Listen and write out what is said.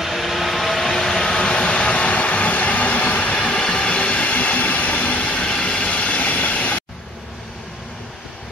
(no speech)